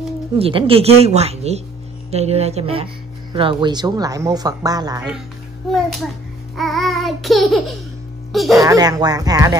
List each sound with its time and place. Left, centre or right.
0.4 s speech: centre
6.5 s babbling: centre
8.3 s speech: centre
8.5 s speech: centre